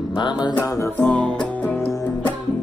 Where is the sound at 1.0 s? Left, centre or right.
Centre.